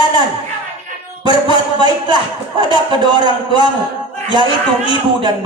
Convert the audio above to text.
Berbuat baiklah kepada kedua orang tuamu, yaitu ibu dan